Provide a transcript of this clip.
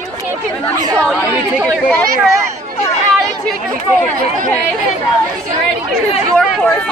You can't control. You can control your effort, your attitude, your focus, okay? You ready? Because your course.